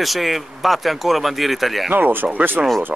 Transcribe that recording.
Se batte ancora bandiera italiana. Non lo so, questo non lo so.